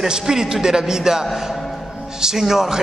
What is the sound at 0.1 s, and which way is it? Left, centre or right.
A man's voice, centre.